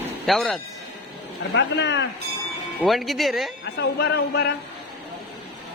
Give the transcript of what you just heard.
त्यावरच. अरे बघ ना. वंड किती आहे रे? असा उभा राहा, उभा राहा.